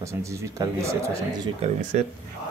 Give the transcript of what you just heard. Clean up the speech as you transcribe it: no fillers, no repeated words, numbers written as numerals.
78 87 78 87.